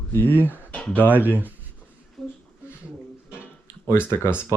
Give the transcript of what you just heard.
І далі ось така спальня.